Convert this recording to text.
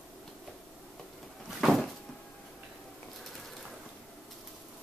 (no speech)